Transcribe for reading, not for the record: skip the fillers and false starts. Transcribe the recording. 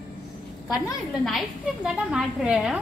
கண்ணா, இதுல இந்த ஐஸ்கிரீம் தானே மேட்ரு.